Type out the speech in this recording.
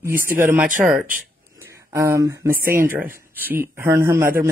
Used to go to my church, Miss Sandra. Her and her mother,